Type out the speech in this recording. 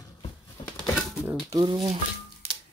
El turbo.